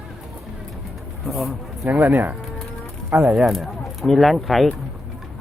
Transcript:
ยังละเนี่ย อะไรอ่ะเนี่ย มีร้านขาย